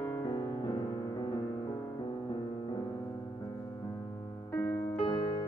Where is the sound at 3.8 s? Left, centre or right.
Left.